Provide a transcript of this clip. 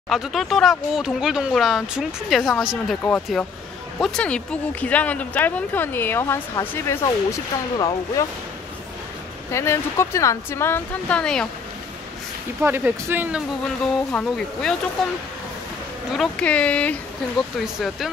아주 똘똘하고 동글동글한 중품 예상하시면 될 것 같아요. 꽃은 이쁘고 기장은 좀 짧은 편이에요. 한 40에서 50 정도 나오고요. 대는 두껍진 않지만 탄탄해요. 이파리 백수 있는 부분도 간혹 있고요. 조금 누렇게 된 것도 있어요.